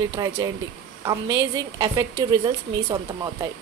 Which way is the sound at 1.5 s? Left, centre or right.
Centre.